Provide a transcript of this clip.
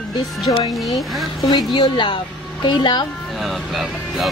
This journey with you, love. Okay, love? Ah, love, love.